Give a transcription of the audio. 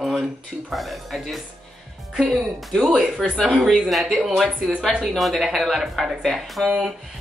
On two products. I just couldn't do it for some reason. I didn't want to, especially knowing that I had a lot of products at home.